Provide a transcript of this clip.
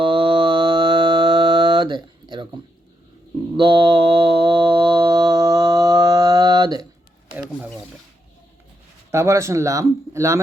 এরকম, দদ, এরকমভাবে হবে। তারপর আসেন লাম। লামের